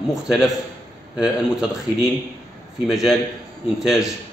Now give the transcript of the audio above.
مختلف المتدخلين في مجال إنتاج.